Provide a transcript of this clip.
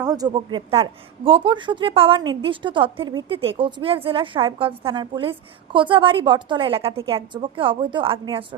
যুবক গ্রেপ্তার। গোপন সূত্রে পাওয়া নির্দিষ্ট তথ্যের ভিত্তিতে কোচবিহার জেলার সাহেবগঞ্জ থানার পুলিশ খোঁচাবাড়ি বটতলা এলাকা থেকে এক যুবককে অবৈধ আগ্নেয়াস্ত্র।